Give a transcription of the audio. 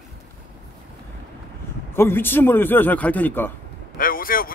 거기 위치 좀 보내주세요. 저희 갈 테니까. 네, 오세요.